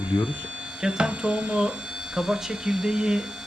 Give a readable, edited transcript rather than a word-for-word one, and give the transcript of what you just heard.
Biliyoruz. Keten tohumu, kabak çekirdeği,